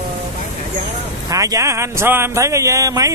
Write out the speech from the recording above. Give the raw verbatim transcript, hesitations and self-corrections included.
Bán hạ giá đó. Hạ giá anh, sao em thấy cái máy.